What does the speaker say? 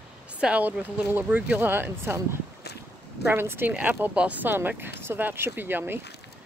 Salad with a little arugula and some Gravenstein apple balsamic, so that should be yummy.